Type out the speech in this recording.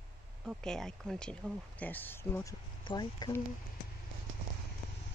Okay, I continue. Oh, there's motorbike.